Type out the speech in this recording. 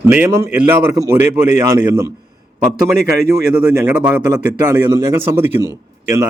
നിയമം എല്ലാവർക്കും ഒരേപോലെയാണ് എന്നും 10 മണി കഴിഞ്ഞു എന്നത് ഞങ്ങളുടെ ഭാഗത്തുള്ള തെറ്റാണ് എന്നും ഞങ്ങൾ സമ്മതിക്കുന്നു. എന്നാൽ